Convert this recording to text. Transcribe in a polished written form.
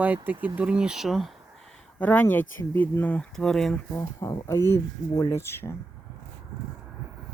Бувають такі дурні, що ранять бідну тваринку, а їй боляче.